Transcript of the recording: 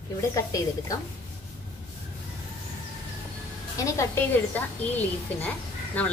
ഇവിടെ കട്ട് ചെയ്തെടുക്കാം. ഇനി കട്ട് ചെയ്തെടുത്ത ഈ ലീഫിനെ നമ്മൾ